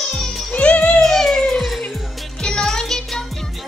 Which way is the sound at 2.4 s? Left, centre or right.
Centre.